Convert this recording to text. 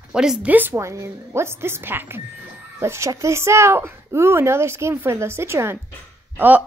What is this one? And what's this pack? Let's check this out. Ooh, another skin for the Citron. Oh,